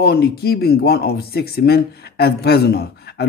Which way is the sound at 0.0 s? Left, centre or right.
Left.